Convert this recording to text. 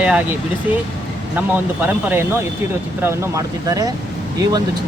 ಆಗಿ ಬಿಡಿಸಿ ನಮ್ಮ ಒಂದು ಪರಂಪರೆಯನ್ನು ಎತ್ತಿ ಹಿಡಿಯುವ ಚಿತ್ರವನ್ನು ಮಾಡುತ್ತಿದ್ದಾರೆ. ಈ ಒಂದು.